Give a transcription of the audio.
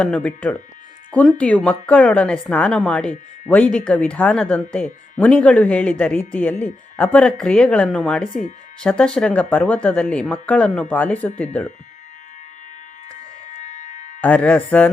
ಬಿಟ್ಟಳು. ಕುಂತಿಯು ಮಕ್ಕಳೊಡನೆ ಸ್ನಾನ ಮಾಡಿ ವೈದಿಕ ವಿಧಾನದಂತೆ ಮುನಿಗಳು ಹೇಳಿದ ರೀತಿಯಲ್ಲಿ ಅಪರ ಕ್ರಿಯೆಗಳನ್ನು ಮಾಡಿಸಿ ಶತಶೃಂಗ ಪರ್ವತದಲ್ಲಿ ಮಕ್ಕಳನ್ನು ಪಾಲಿಸುತ್ತಿದ್ದಳು. ಅರಸನ.